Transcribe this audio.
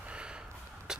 To